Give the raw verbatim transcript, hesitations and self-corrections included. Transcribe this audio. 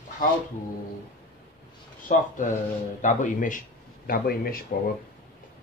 How to solve the double image, double image problem.